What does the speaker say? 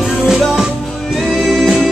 Could I?